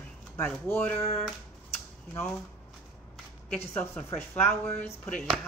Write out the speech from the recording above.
By the water, you know, get yourself some fresh flowers, put it in your